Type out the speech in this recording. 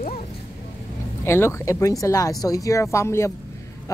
And look, it brings a lot. So if you're a family of